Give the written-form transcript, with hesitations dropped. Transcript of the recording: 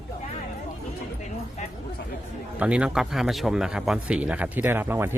ตอนนี้น้องก๊อฟพามาชมนะครับบอนสีนะครับที่ได้รับรางวัลที่